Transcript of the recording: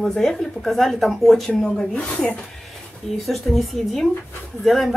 Вот заехали, показали, там очень много вишни. И все, что не съедим, сделаем.